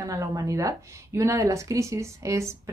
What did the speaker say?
A la humanidad y una de las crisis es